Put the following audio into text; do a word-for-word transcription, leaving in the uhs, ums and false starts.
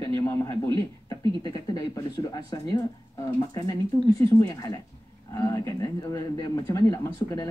Yang mahal-mahal boleh, tapi kita kata daripada sudut asasnya uh, makanan itu mesti sumber yang halal. Uh, kan eh? Macam mana nak masuk ke dalam.